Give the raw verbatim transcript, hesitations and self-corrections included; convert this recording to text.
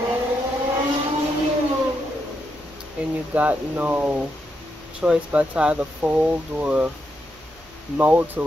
And you got no choice but to either fold or mold to.